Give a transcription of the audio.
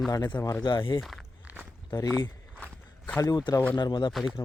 जाण्याचा मार्ग आहे, तरी खाली उतरावं नर्मदा परिक्रमा.